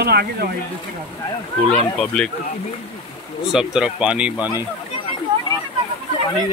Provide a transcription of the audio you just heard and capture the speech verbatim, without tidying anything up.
Full on public, सब तरफ पानी पानी।